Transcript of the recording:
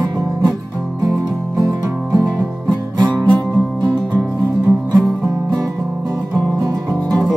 (no speech)